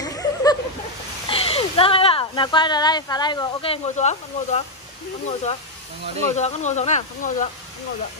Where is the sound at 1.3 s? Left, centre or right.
Centre.